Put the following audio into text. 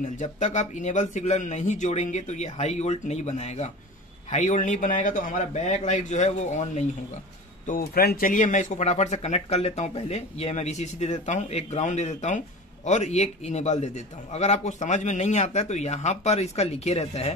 जब तक आप इनेबल सिग्नल नहीं जोड़ेंगे तो ये हाई वोल्ट नहीं बनाएगा। हाई वोल्ट नहीं बनाएगा तो हमारा बैक लाइट जो है वो ऑन नहीं होगा। तो फ्रेंड चलिए मैं इसको फटाफट से कनेक्ट कर लेता हूँ। पहले ये मैं VCC दे देता हूँ, एक ग्राउंड दे देता हूँ और ये एक इनेबल दे देता हूँ। अगर आपको समझ में नहीं आता है तो यहाँ पर इसका लिखे रहता है।